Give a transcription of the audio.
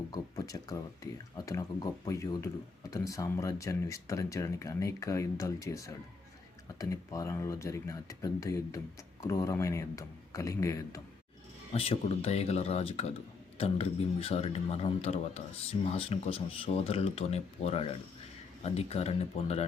గొప్ప చక్రవర్తి. అతను ఒక గొప్ప యోధుడు. అతని సామ్రాజ్యాన్ని విస్తరించడానికి అనేక యుద్ధాలు చేశాడు. అతని పాలనలో జరిగిన అతిపెద్ద యుద్ధం, క్రూరమైన యుద్ధం కళింగ యుద్ధం. అశోకుడు దయగల రాజు కాదు. తండ్రి బింబిసారుడి మరణం తర్వాత సింహాసనం కోసం సోదరులతోనే పోరాడాడు. అధికారాన్ని పొందడానికి.